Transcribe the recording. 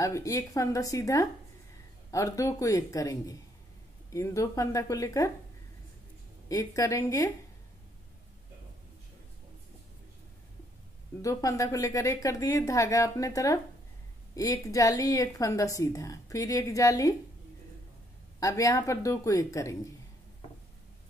अब एक फंदा सीधा और दो को एक करेंगे। इन दो फंदा को लेकर एक करेंगे, दो फंदा को लेकर एक कर दिए, धागा अपने तरफ, एक जाली एक फंदा सीधा, फिर एक जाली। अब यहाँ पर दो को एक करेंगे।